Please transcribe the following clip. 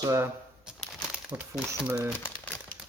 Otwórzmy.